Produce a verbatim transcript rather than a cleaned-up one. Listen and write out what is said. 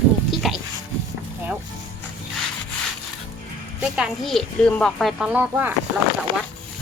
มีขี้ไก่ แล้ว ด้วยการที่ลืมบอกไปตอนแรกว่าเราจะวัด